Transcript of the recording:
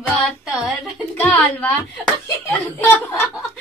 का हाल बा?